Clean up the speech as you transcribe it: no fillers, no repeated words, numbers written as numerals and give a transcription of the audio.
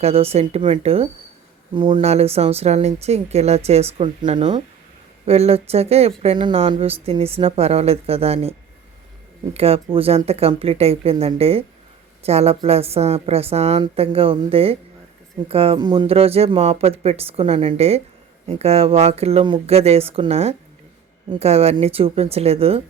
అదో సెంటిమెంటు. 3-4 సంవత్సరాల నుంచి ఇంక ఇలా చేసుకుంటున్నాను. వెళ్ళొచ్చాక ఎప్పుడైనా నాన్ వెజ్ తినేసినా పర్వాలేదు కదా అని. ఇంకా పూజ అంతా కంప్లీట్ అయిపోయిందండి. చాలా ప్రశాంతంగా ఉంది. ఇంకా ముందు రోజే మాపది పెట్టుకున్నానండి. ఇంకా వాకిల్లో ముగ్గది వేసుకున్నా. ఇంకా అవన్నీ చూపించలేదు.